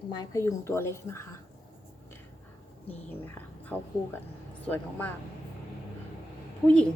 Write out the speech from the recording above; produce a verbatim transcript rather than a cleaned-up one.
ไม้พยุงตัวเล็กนะคะ นี่เห็นไหมคะ เข้าคู่กันสวยมากๆ ผู้หญิง